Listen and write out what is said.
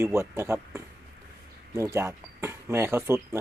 เวิร์ดนะครับ เนื่องจากแม่เขาสุดนะ